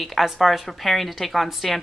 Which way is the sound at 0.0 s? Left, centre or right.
Centre.